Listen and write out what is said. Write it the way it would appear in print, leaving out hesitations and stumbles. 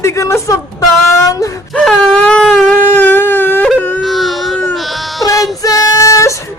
Hindi ka nasaktan! Princess!